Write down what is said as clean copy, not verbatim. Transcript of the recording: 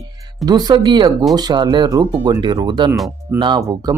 ದುಸಗಿಯ ಗೋಶಾಲೆ ರೂಪುಗೊಂಡಿರುವುದನ್ನು ನಾವು.